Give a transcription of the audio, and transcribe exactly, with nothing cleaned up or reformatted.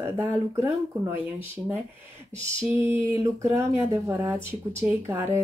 Da, lucrăm cu noi înșine și lucrăm, e adevărat, și cu cei care